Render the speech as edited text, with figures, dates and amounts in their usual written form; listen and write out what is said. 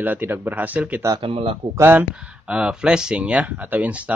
Bila tidak berhasil, kita akan melakukan flashing ya, atau